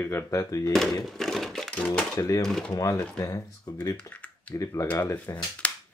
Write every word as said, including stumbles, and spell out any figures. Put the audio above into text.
करता है, तो यही है। तो चलिए हम घुमा लेते हैं इसको, ग्रिप ग्रिप लगा लेते हैं।